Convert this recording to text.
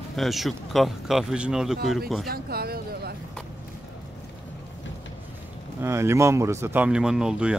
Evet, şu kahvecinin orada kuyruk var. Kahveciden kahve alıyorlar. Ha, liman burası. Tam limanın olduğu yer.